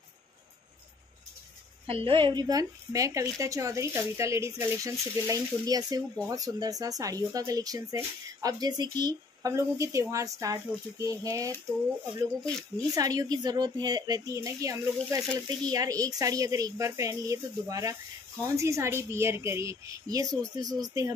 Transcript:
Hello everyone, मैं Kavita Chaudhary, Kavita ladies collection civil line Kundiya से हूँ। बहुत सुंदर सा साड़ियों का कलेक्शन है। अब जैसे कि हम लोगों के त्यौहार स्टार्ट हो चुके हैं तो अब लोगों को इतनी साड़ियों की ज़रूरत है रहती है ना कि हम लोगों को ऐसा लगता है कि यार एक साड़ी अगर एक बार पहन लिए तो दोबारा कौन सी साड़ी वियर करें। ये सोचते सोचते हम।